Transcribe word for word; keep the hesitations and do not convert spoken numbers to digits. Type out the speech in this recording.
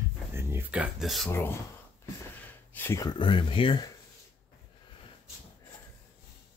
And you've got this little secret room here.